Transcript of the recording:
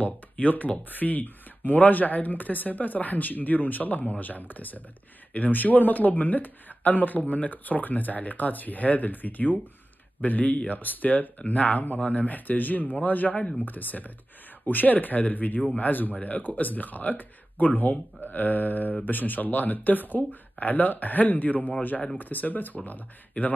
يطلب في مراجعة المكتسبات راح نديروا إن شاء الله مراجعة مكتسبات. إذا وش هو المطلوب منك؟ المطلوب منك اترك لنا تعليقات في هذا الفيديو باللي يا أستاذ نعم رانا محتاجين مراجعة للمكتسبات، وشارك هذا الفيديو مع زملائك وأصدقائك، قل لهم باش إن شاء الله نتفقوا على هل نديروا مراجعة للمكتسبات ولا لا. إذا.